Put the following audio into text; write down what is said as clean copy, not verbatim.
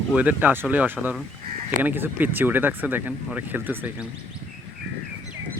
ওয়েদারটা আসলে অসাধারণ। এখানে কিছু পিচ্চি উঠে থাকছে, দেখেন ওরা খেলতেছে এখানে।